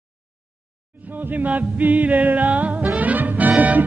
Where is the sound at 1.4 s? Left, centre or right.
Right.